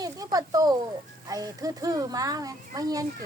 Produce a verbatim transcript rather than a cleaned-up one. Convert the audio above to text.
ที่ประตูไอ้ทื่อๆมาไหมมาเฮียนเก